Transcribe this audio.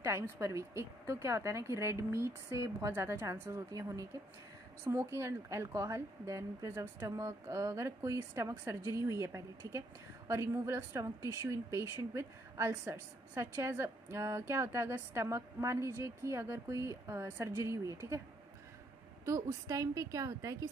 Times per week. एक तो क्या होता है ना कि रेड मीट से बहुत ज़्यादा चांसेस होती हैं होने के। Smoking and alcohol, then preserve stomach, अगर कोई स्टमक सर्जरी हुई है पहले, ठीक है, और removal of stomach tissue in patient with ulcers such as, क्या होता है अगर स्टमक, मान लीजिए कि अगर कोई सर्जरी हुई है, ठीक है, तो उस टाइम पे क्या होता है कि